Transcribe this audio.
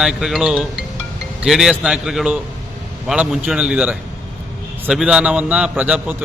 ನಾಯಕರುಗಳು, ಜೆಡಿಎಸ್ ನಾಯಕರುಗಳು ಭಾಳ ಮುಂಚೂಣಿಯಲ್ಲಿದ್ದಾರೆ. ಸಂವಿಧಾನವನ್ನು, ಪ್ರಜಾಪ್ರಭುತ್ವ.